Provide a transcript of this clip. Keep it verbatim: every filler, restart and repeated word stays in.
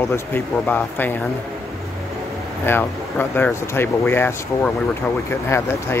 All those people are by a fan. Now, right there is the table we asked for, and we were told we couldn't have that table.